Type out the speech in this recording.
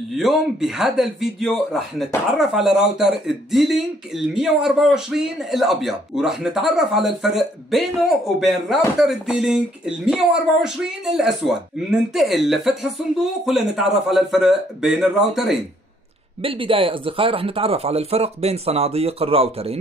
اليوم بهذا الفيديو رح نتعرف على راوتر ال D-Link ال 124 الأبيض، ورح نتعرف على الفرق بينه وبين راوتر ال D-Link ال 124 الأسود. مننتقل لفتح الصندوق ولنتعرف على الفرق بين الراوترين. بالبداية أصدقائي رح نتعرف على الفرق بين صناديق الراوترين.